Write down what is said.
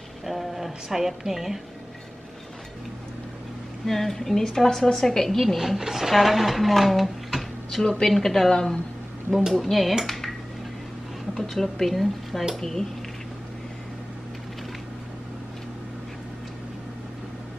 sayapnya ya. Nah, ini setelah selesai kayak gini, sekarang aku mau celupin ke dalam bumbunya ya. Aku celupin lagi.